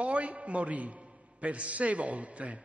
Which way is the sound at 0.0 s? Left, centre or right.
Right.